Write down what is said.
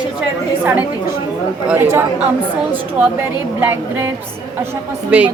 ऐवजी 350. त्याच्यात आमसूल, strawberry, black grapes अशापासून.